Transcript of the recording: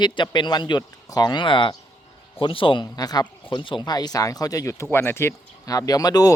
ทิตย์จะเป็นวันหยุดของ ขนส่งนะครับ ขนส่งภาคอีสานเขาจะหยุดทุกวันอาทิตย์นะครับ เดี๋ยวมาดู